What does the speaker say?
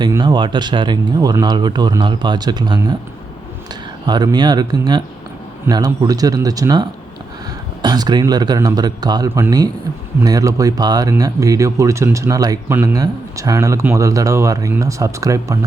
பார்த்தீங்கன்னா வாட்டர் ஷேரிங்க, ஒரு நாள் விட்டு ஒரு நாள் பாய்ச்சிக்கலாங்க. அருமையாக இருக்குங்க. நிலம் பிடிச்சிருந்துச்சுன்னா ஸ்க்ரீனில் இருக்கிற நம்பருக்கு கால் பண்ணி நேரில் போய் பாருங்கள். வீடியோ பிடிச்சிருந்துச்சுன்னா லைக் பண்ணுங்கள். சேனலுக்கு முதல் தடவை வர்றீங்கன்னா சப்ஸ்கிரைப் பண்ணுங்கள்.